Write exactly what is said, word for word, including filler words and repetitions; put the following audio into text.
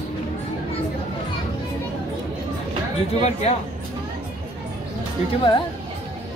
YouTuber क्या? YouTuber?